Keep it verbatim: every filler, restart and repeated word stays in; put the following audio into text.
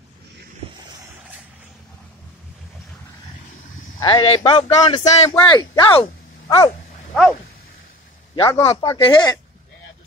Hey, they both going the same way. Yo! Oh! Oh! Y'all gonna fucking hit.